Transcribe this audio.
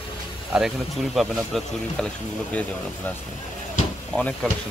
আর এখানে চুড়ি পাবেন আপনারা, চুড়ির কালেকশনগুলো পেয়ে যাবেন আপনারা আসলে অনেক কালেকশন।